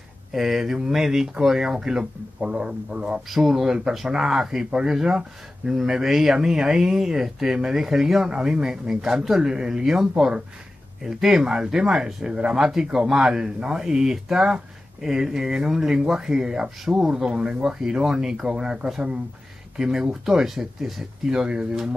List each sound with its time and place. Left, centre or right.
0.3 s speech: centre
3.3 s speech: centre
21.4 s speech: centre